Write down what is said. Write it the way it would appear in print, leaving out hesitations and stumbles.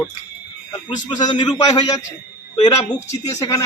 আর police প্রশাসন নিরুপায় হয়ে যাচ্ছে। তো এরা বুক চিতিয়ে সেখানে।